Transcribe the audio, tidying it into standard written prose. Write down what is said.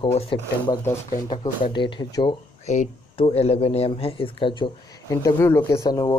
वो सितंबर 10 का इंटरव्यू का डेट है जो 8 to 11 AM है। इसका जो इंटरव्यू लोकेशन है वो।